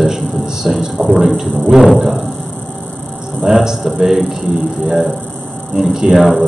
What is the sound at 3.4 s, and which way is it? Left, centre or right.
A man's voice, centre.